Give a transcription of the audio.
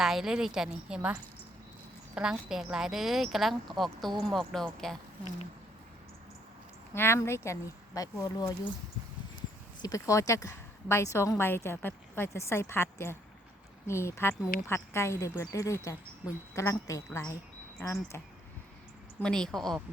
ลายเลยเลยจ้ะนี่เห็นปะ กำลังแตกหลายเด้อกำลังออกตูมออกดอกจ้ะ งามเลยจ้ะนี่ใบบัวรัวอยู่ สิไปขอจักใบสองใบจ้ะไปจะใส่ผัดจ้ะ นี่ผัดหมูผัดไก่เลยเบิดได้เลยจ้ะมึงกำลังแตกหลายงามจ้ะ มื้อนี้เขาออก